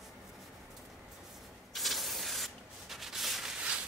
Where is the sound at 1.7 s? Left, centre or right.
Centre.